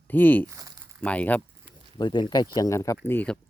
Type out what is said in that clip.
ที่ใหม่ครับ บริเวณใกล้เคียงกันครับนี่ครับ